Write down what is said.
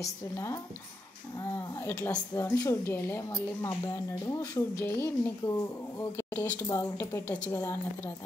చేస్తున్నా, ఎట్లా వస్తుందో అని షూట్ చేయలే. మళ్ళీ మా అబ్బాయి అన్నాడు షూట్ చేయి, నీకు ఓకే టేస్ట్ బాగుంటే పెట్టచ్చు కదా అన్న తర్వాత.